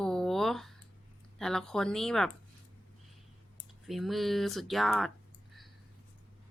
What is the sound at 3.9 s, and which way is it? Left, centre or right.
A woman's voice, centre.